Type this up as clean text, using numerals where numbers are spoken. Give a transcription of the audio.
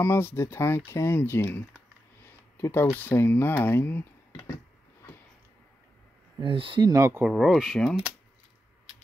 Thomas the Tank Engine, 2009. I see no corrosion.